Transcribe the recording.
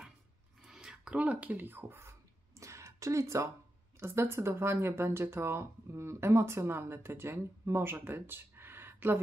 Króla Kielichów. Czyli co? Zdecydowanie będzie to emocjonalny tydzień, może być. Dla